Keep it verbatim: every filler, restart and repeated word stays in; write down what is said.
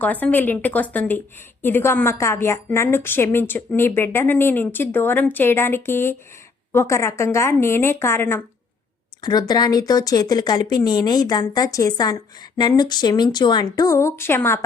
కోసం వీళ్ళ ఇంటికి వస్తుంది. ఇదిగో అమ్మ కావ్య, నన్ను క్షమించు. నీ బిడ్డను నీ నుంచి దూరం చేయడానికి ఒక రకంగా నేనే కారణం. రుద్రాణితో చేతులు కలిపి నేనే ఇదంతా చేశాను, నన్ను క్షమించు అంటూ క్షమాపణ.